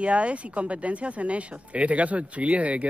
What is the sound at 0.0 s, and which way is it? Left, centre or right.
Speech, right.